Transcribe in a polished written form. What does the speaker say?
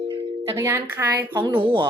จักรยานใครของหนูเหรอ?